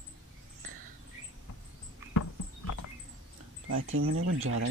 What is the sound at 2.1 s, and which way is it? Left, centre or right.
Horse, left.